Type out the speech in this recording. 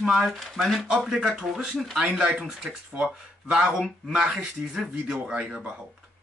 Mal meinen obligatorischen Einleitungstext vor. Warum mache ich diese Videoreihe überhaupt?